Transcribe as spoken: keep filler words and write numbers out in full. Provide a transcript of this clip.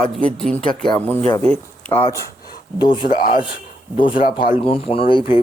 আজকের দিনটা কেমন যাবে? আজ দোসরা আজ দোসরা ফাল্গুন, পনেরোই ফেব্রুয়ারি।